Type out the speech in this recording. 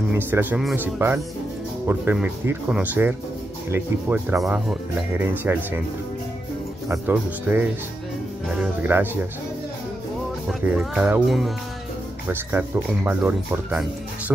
Administración Municipal por permitir conocer el equipo de trabajo de la gerencia del centro. A todos ustedes, darles las gracias porque de cada uno rescato un valor importante.